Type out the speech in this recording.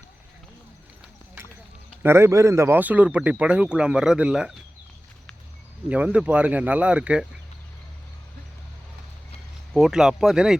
நிறைய பேர் இந்த வாசலூர்பட்டி படகு குளம் வர்றதில்லை. இங்கே வந்து பாருங்கள், நல்லா இருக்குது. போட்டில் அப்பா தினம்.